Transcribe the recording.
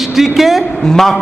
সৃষ্টিকে মাফ।